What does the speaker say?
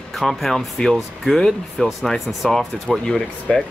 Compound feels good, feels nice and soft. It's what you would expect.